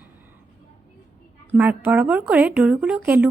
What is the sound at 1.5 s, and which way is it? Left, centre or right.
A woman's voice, centre.